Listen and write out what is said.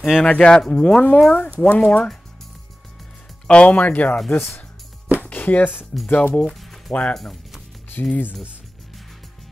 And I got one more. Oh my God, this Kiss Double Platinum. Jesus.